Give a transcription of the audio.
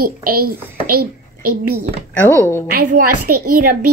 A bee. Oh. I've watched it eat a bee.